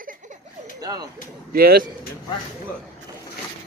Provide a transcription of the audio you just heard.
Yes.